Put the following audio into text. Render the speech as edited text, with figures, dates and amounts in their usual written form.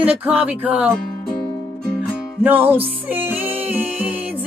In a coffee cup, no seeds.